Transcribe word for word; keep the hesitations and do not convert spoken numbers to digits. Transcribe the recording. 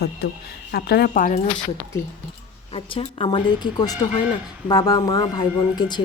সত্ত্বেও আপনারা পারেন সত্যি। আচ্ছা, আমাদের কি কষ্ট হয় না বাবা মা ভাই বোনকে ছেড়ে?